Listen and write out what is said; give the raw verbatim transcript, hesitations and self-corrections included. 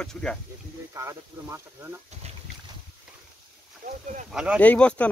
ছুটে আয়। কাকাদের পুরো মাছটা ধরে না। ভালো। এই বস্তা।